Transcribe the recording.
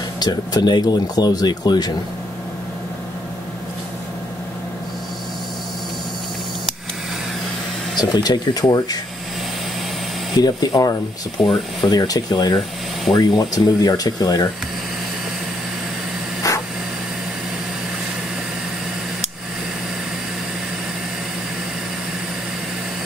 To finagle and close the occlusion. Simply take your torch, heat up the arm support for the articulator where you want to move the articulator.